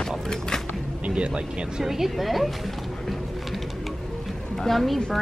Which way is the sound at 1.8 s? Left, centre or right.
Centre.